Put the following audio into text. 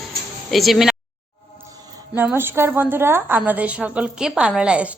এই যে মিনা। নমস্কার বন্ধুরা, আপনাদের সকলকে পামলা।